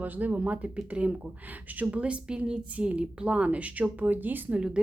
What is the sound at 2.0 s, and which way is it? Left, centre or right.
A woman's voice, right.